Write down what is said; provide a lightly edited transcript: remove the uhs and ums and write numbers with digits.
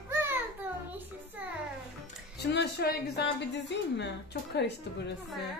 Buldum, yaşasın. Şunları şöyle güzel bir dizeyim mi? Çok karıştı burası. Tamam.